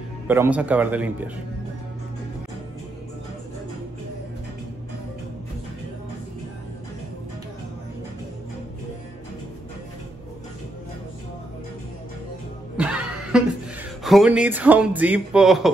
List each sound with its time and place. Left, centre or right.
0.3 s speech: centre
12.7 s music: centre
14.0 s speech: centre